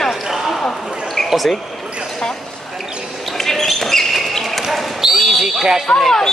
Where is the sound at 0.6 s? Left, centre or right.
Centre.